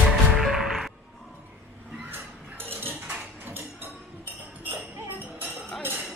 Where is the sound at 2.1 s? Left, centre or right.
Right.